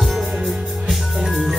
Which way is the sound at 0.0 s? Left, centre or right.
Centre.